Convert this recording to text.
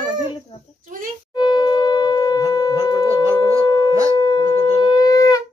ভালো করে বস, ভালো করে বস। হ্যাঁ, ওটা করতে হবে।